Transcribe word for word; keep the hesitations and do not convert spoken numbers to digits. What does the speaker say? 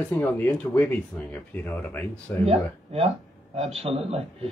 Thing on the interwebby thing, if you know what I mean. So yeah, uh, yeah, absolutely.